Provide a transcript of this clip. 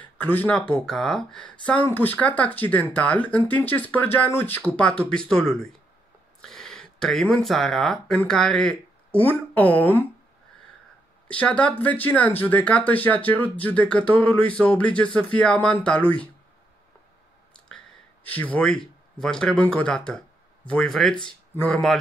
Cluj-Napoca s-a împușcat accidental în timp ce spărgea nuci cu patul pistolului. Trăim în țara în care un om și-a dat vecina în judecată și a cerut judecătorului să o oblige să fie amanta lui. Și voi, vă întreb încă o dată, voi vreți normalitate?